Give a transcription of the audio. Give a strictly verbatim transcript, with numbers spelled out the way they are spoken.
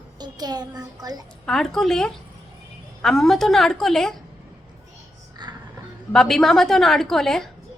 ఇంకేం ఆడుకోలే. ఆడుకోలే? అమ్మమ్మతో ఆడుకోలే? బబ్బీ మామతో ఆడుకోలే?